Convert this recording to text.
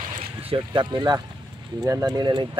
I-shortcut nila. Tingnan na nila.